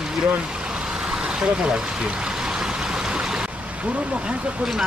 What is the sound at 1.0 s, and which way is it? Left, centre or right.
Vehicle, right.